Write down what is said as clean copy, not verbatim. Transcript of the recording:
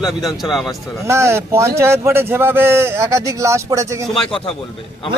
বিধানসভা আবাস তোলা। না, পঞ্চায়েত ভোটে যেভাবে একাধিক লাশ পড়েছে, কিন্তু সময় কথা বলবে। আমরা।